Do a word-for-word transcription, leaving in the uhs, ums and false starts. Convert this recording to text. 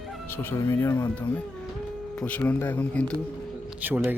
Social মিডিয়ার মাধ্যমে প্রচলনটা এখন কিন্তু চলে।